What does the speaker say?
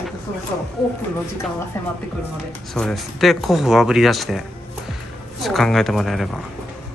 そろそろオープンの時間が迫ってくるので。そうです。で、古布をあぶり出して考えてもらえれば。